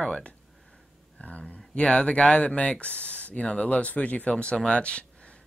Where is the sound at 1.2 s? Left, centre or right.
Left.